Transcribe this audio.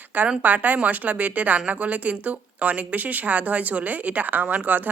কারণ পাটায় মশলা বেটে রান্না করলে কিন্তু অনেক বেশি স্বাদ হয় ঝোলে, এটা আমার কথা।